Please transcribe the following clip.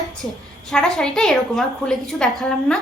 আচ্ছা, সারা শাড়িটা এরকম, আর খুলে কিছু দেখালাম না।